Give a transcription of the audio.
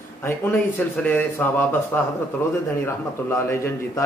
۽ ان ئي سلسلي سان وابسته حضرت روضي ڌڻي رحمة الله عليه جن جي.